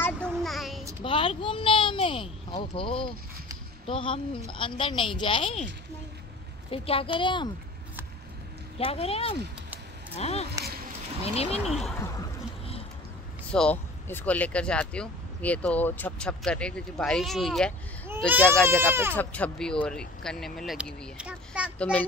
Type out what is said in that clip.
घूमना है। बाहर घूमना है हमें। ओहो, तो हम अंदर नहीं जाए? फिर क्या करें हम, क्या करें हम? हाँ, मिनी मिनी। इसको लेकर जाती हूँ। ये तो छप छप कर रही है क्योंकि बारिश हुई है, तो जगह जगह पे छप छप भी हो रही करने में लगी हुई है। तो मिल।